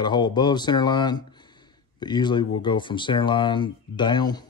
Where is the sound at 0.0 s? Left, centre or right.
Centre.